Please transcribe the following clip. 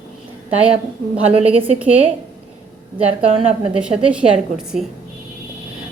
তাই ভালো লেগেছে খেয়ে, যার কারণে আপনাদের সাথে শেয়ার করছি।